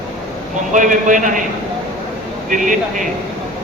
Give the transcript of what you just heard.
मुंबई बिंबई नाही, दिल्ली नाही.